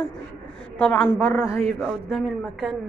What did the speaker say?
طبعا بره هيبقى قدام المكان.